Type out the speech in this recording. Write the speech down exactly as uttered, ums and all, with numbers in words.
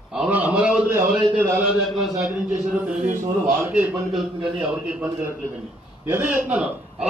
అవును, అమరావతిలో ఎవరైతే వేలాది ఎకరాలు సేకరించేశారో తెలుగుదేశం వాళ్ళు, వాళ్ళకే ఇబ్బంది కలుగుతుంది కానీ ఎవరికి ఇబ్బంది కలగట్లేదండి. ఏదో చెప్తున్నాను. అలా.